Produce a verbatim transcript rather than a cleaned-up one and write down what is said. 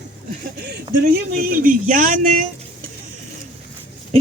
Дорогі мої львів'яни.